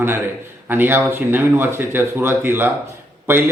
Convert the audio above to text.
होणार आहे. आणि यावर्षी नवीन वर्षाच्या सुरुवातीला पहिल्या.